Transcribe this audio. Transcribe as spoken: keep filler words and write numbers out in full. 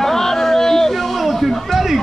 Get a little confetti.